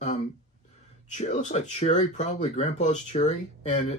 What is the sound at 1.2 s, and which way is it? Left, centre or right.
Speech, left.